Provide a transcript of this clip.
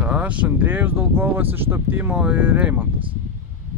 Aš, Andrėjus Dolgovas iš Top Teamo ir Eimantas.